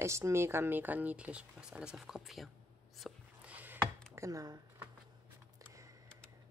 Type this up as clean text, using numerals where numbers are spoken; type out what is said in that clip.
Echt mega, mega niedlich. Was alles auf Kopf hier. So, genau.